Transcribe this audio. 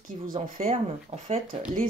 Qui vous enferme, en fait, les